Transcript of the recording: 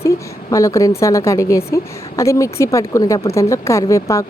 మళ్ళీ ఒక 2 సార్లు కడిగేసి అది మిక్సీ పట్టుకునేటప్పుడు దాంట్లో కరివేపాకు.